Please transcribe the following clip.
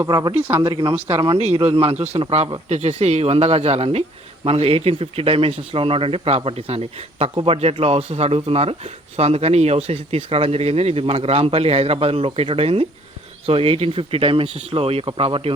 Properties అందరికీ నమస్కారం అండి. ఈరోజు మనం చూస్తున్న ప్రాపర్టీ వచ్చేసి 100 గజాలండి. మనకు 1850 డైమెన్షన్స్లో ఉన్నటువంటి ప్రాపర్టీస్ అండి. తక్కువ బడ్జెట్లో హౌసెస్ అడుగుతున్నారు. సో అందుకని ఈ హౌసెస్ తీసుకురావడం జరిగింది. ఇది మనకు రాంపల్లి హైదరాబాద్లో లొకేటెడ్ అయింది. సో 1850 డైమెన్షన్స్లో ఈ యొక్క ప్రాపర్టీ.